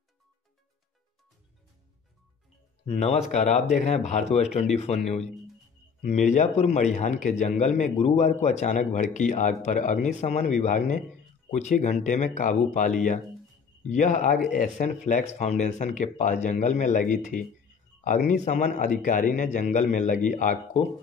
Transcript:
नमस्कार, आप देख रहे हैं भारतवर्ष 24 न्यूज। मिर्जापुर मड़िहान के जंगल में गुरुवार को अचानक भड़की आग पर अग्निशमन विभाग ने कुछ ही घंटे में काबू पा लिया। यह आग SN flex foundation के पास जंगल में लगी थी। अग्निशमन अधिकारी ने जंगल में लगी आग को